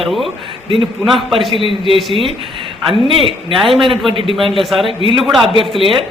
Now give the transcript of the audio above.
దీన్ని పునః పరిశీలన చేసి అన్ని న్యాయమైనటువంటి డిమాండ్లే సార్. వీళ్ళు కూడా అభ్యర్థులే.